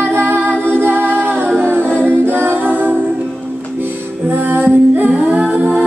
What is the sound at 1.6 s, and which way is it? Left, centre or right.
A capella, right.